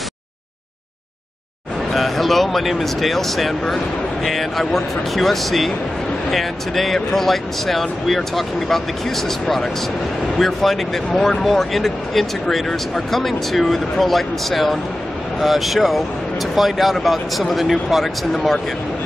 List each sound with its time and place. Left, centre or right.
1.9 s speech: centre